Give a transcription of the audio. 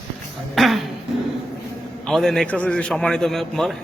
আমাদের নেক্সাসের যে সম্মানিত মেম্বার।